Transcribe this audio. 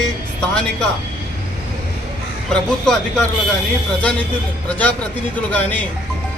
స్థానిక ప్రభుత్వ అధికారులు కానీ ప్రజాప్రతినిధులు కానీ.